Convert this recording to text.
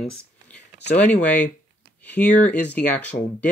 So anyway, here is the actual